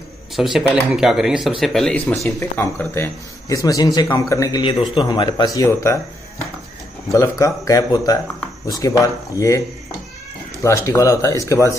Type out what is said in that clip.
सबसे पहले हम क्या करेंगे, सबसे पहले इस मशीन पे काम करते हैं। इस मशीन से काम करने के लिए दोस्तों हमारे पास ये होता है, बल्ब का कैप होता है, उसके बाद ये प्लास्टिक वाला होता है, इसके बाद।